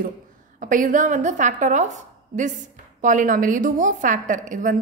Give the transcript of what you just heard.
அப்போ இதுதான் வந்து factor of this polynomial. இதுவும் ஃபேக்டர். இது வந்து.